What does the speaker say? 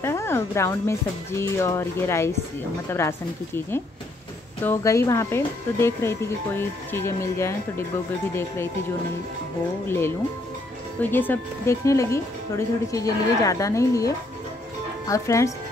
है और ग्राउंड में सब्जी और ये राइस मतलब राशन की चीज़ें। तो गई वहाँ पे तो देख रही थी कि कोई चीज़ें मिल जाएँ, तो डिब्बे उब्बे भी देख रही थी जो नहीं हो ले लूँ। तो ये सब देखने लगी, थोड़ी थोड़ी चीज़ें लिए, ज़्यादा नहीं लिए। और फ्रेंड्स।